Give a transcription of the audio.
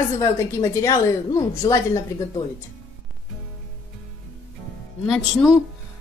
Показываю, какие материалы, желательно приготовить. Начну.